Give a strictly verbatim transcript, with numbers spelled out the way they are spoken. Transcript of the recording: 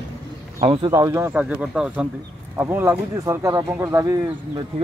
ଆମ ସହିତ ଆଉ ଜଣେ କାର୍ଯ୍ୟକର୍ତ୍ତା ଅଛନ୍ତି। ଆପଣଙ୍କୁ ଲାଗୁଛି ସରକାର ଆପଣଙ୍କର ଦାବି ଠିକ୍?